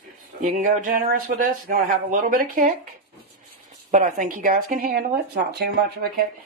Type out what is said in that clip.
You can go generous with this. It's going to have a little bit of kick, but I think you guys can handle it. It's not too much of a kick.